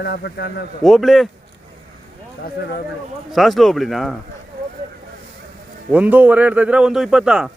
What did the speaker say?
ಹೋಬ್ಳಿ? ಸಾಸಲು ಹೋಬ್ಳಿನಾ? 1.5 ಹೇಳ್ತಾ ಇದ್ದೀರಾ, 1.20?